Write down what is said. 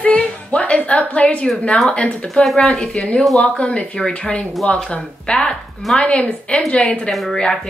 What is up, players? You have now entered the playground. If you're new, welcome. If you're returning, welcome back. My name is MJ, and today I'm reacting